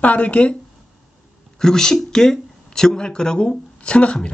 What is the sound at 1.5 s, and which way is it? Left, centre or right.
Speech, centre.